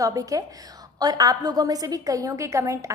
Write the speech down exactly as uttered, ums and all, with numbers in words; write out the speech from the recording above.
Topic है और आप लोगों में से भी कईयों के कमेंट।